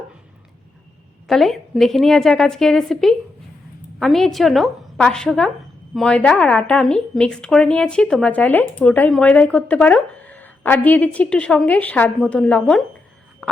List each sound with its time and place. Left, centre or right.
1.3 s a woman's voice: centre